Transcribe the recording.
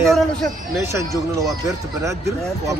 Meeshaan joognana waa beerta Banaadir. Waa.